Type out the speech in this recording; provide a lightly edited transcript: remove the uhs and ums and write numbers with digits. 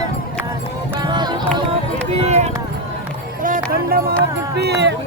कुल्फी, थंड मावा कुल्फी.